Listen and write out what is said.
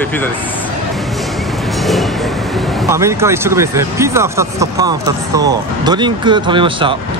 ピザです。アメリカは一食目ですね。ピザ2つとパン2つとドリンク食べました。